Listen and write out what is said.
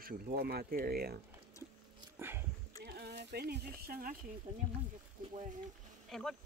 Sự lúa mà thế. Bên này sẽ sang á, thì cái này mình được. Em.